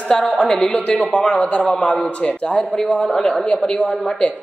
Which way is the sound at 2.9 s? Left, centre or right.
Left.